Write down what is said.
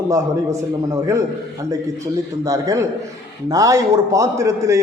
அலைஹி வஸல்லம் அவர்கள் அன்றைக்கு சொல்லித் தந்தார்கள். நாய் ஒரு பாத்திரத்திலே